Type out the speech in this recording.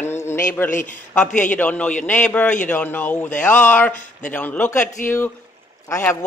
Neighborly. Up here, you don't know your neighbor. You don't know who they are. They don't look at you. I have